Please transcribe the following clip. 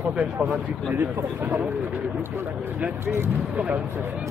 Trentaine, je crois, 28. Il a fait correct.